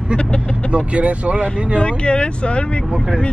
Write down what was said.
No quiere sol la niña hoy. No quiere sol, mi